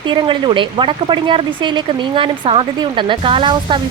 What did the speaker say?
തീരങ്ങളിലൂടെ വടക്ക് പടിഞ്ഞാറ് ദിശയിലേക്ക് നീങ്ങാനും സാധ്യതയുണ്ടെന്ന് കാലാവസ്ഥാ.